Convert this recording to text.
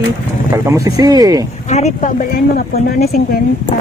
Bakal kamo, sisi. Ari pa, bal-an mo, mapuno na 50.